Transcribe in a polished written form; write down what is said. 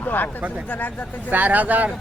4000।